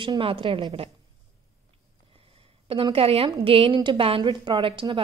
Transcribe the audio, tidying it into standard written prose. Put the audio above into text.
മാത്രമേ ഉള്ളൂ ഇവിടെ. അപ്പം നമുക്കറിയാം, gain into band width product എന്ന്.